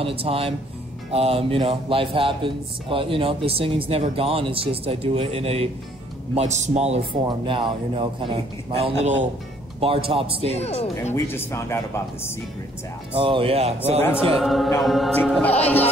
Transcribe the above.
A time. You know, life happens, but you know, the singing's never gone. It's just I do it in a much smaller form now, you know, kind of my own little bar top stage. And we just found out about the secret taps. Oh, yeah. well, So that's now.